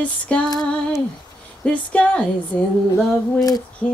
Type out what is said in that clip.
This guy's in love with.